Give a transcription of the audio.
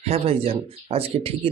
হ্যাঁ ভাইজান, আজকে ঠিকই।